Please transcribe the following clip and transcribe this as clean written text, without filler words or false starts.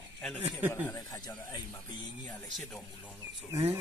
အဲ့လိုဖြစ်ပေါ်လာတဲ့ခါကျတော့ အဲ့ဒီမှာ ဘုရင်ကြီးကလည်း ရှက်တော်မူလွန်းလို့ဆိုပြီး